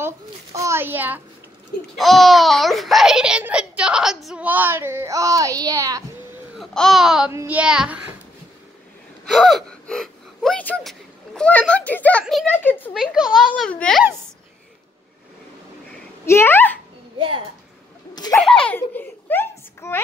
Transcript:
Oh, yeah. Oh, right in the dog's water. Oh, yeah. Oh, yeah. Wait, Grandma, does that mean I could sprinkle all of this? Yeah? Yeah. Yes. Thanks, Grandma.